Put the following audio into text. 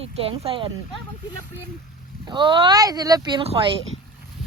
แกงใส่อัน เอ้ยบางศิลปิน โอ้ย ศิลปินข่อย